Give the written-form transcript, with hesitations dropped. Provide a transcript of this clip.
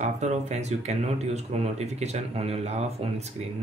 After all friends, you cannot use Chrome notification on your Lava phone screen.